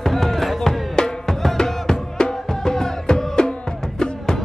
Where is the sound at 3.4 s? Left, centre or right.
Left.